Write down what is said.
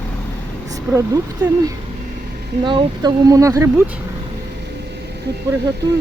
З продуктами на оптовому нагребуть. Тут приготують.